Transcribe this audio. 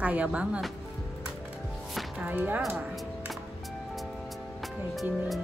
Kaya banget. Kaya kayak gini.